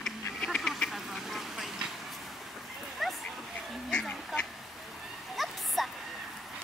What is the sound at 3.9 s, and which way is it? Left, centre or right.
Duck, centre.